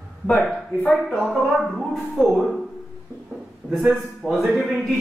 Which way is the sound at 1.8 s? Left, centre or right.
Centre.